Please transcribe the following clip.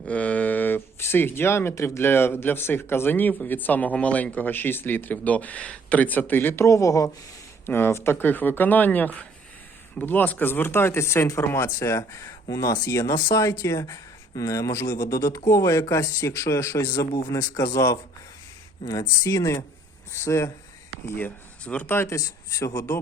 Всіх діаметрів для всіх казанів від самого маленького 6 літрів до 30-літрового. В таких виконаннях. Будь ласка, звертайтеся, ця інформація у нас є на сайті. Можливо, додаткова якась, якщо я щось забув, не сказав. Ціни, все є. Звертайтесь, всього доброго.